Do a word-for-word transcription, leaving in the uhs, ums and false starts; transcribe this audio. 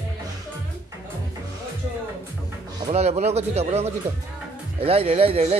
Apurale, apurale un cachito, apurale un cachito. El aire, el aire, el aire.